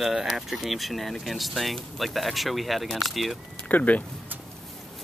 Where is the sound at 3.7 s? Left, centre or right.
Left.